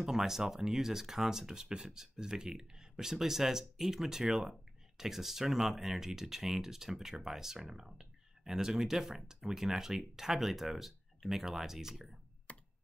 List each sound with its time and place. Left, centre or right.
0.0 s speech: centre
12.5 s computer keyboard: left